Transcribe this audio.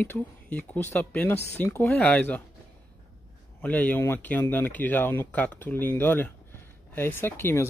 E custa apenas R$ 5, ó. Olha aí, um aqui andando aqui já no cacto lindo, olha. É isso aqui, meus.